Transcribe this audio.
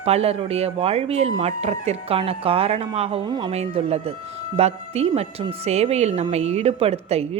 பலருடைய வாழ்வியல் மாற்றத்திற்கான காரணமாகவும் அமைந்துள்ளது. பக்தி மற்றும் சேவையில் நம்மை ஈடுபடுத்த.